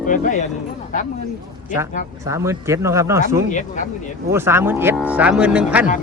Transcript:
เปิดไว้อัน37,000ครับ 37,000เนาะครับเนาะสูง 31,000 31,000 โอ้31,000 31,000